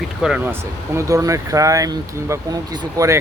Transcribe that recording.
Fit করানো আছে। কোনো ধরনের ক্রাইম কিংবা কোনো কিছু করে।